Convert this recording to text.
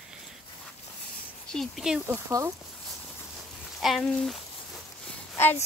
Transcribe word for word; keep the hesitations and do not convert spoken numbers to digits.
She's beautiful. Um, I